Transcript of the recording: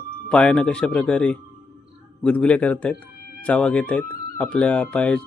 पायांना कशा प्रकारे गुदगुल्या करतायत, चावा घेत आहेत आपल्या पाय.